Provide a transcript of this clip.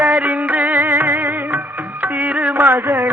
அறிந்து திருமகள்.